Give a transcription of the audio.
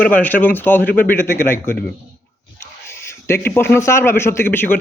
করে পাশে এবং ভিডিও থেকে লাইক করে দেবেন। তো একটি প্রশ্ন চারভাবে সব থেকে বেশি করে।